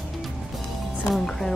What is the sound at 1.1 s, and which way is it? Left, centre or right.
Speech, centre.